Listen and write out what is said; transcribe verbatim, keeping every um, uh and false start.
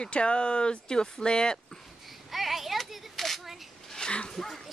Your toes, do a flip. All right, I'll do the flip one.